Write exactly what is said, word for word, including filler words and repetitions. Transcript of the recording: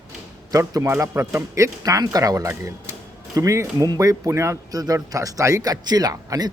तर तुम्हाला प्रथम एक काम करावं लागेल. तुम्ही मुंबई पुण्यात जर स्थायिक अच्छीला आणि.